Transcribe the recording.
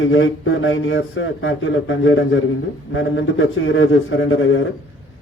8 to 9 years పార్టీలో పనిచేయడం జరిగింది. మన ముందుకు వచ్చి ఈరోజు సరెండర్ అయ్యారు.